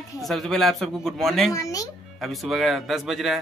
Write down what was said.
तो सबसे पहले आप सबको good morning. अभी सुबह का 10 बज रहा है।